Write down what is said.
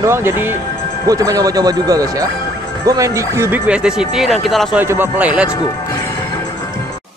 Doang, jadi gue coba nyoba-nyoba juga guys ya. Gue main di Cubic BSD City dan kita langsung aja coba play. Let's go.